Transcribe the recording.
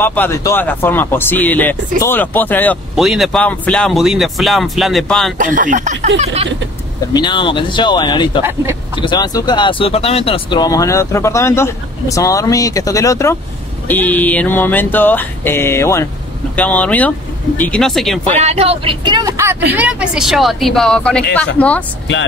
Papas de todas las formas posibles, todos los postres, budín de pan, flan, budín de flan, flan de pan, en fin. Terminamos, qué sé yo, bueno, listo. Chicos se van a su departamento, nosotros vamos a nuestro departamento, empezamos a dormir, que esto que el otro. Y en un momento, bueno, nos quedamos dormidos y que no sé quién fue. Pará, no, creo que primero empecé yo, tipo, con espasmos. Claro.